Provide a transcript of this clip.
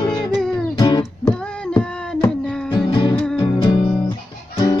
Na na na na na.